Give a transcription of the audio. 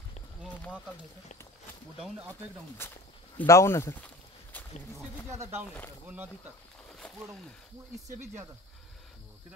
वो महाकाल है सर, वो डाउन, आप एक डाउन डाउन है सर, इससे भी ज़्यादा डाउन है सर, वो नदी तक पूरा डाउन है, वो इससे भी ज़्यादा।